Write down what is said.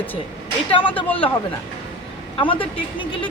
এটা আমাদের বললে হবে না, আমাদের টেকনিক্যালি।